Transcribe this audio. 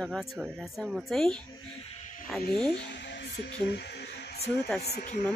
जग्गा छोडेर चाहिँ म चाहिँ अहिले सिक्किम छु। तर सिक्किममा।